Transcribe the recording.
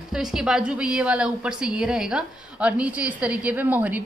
तो इसके बाजू पे ये वाला ऊपर से ये रहेगा और नीचे इस तरीके पे मोहरी।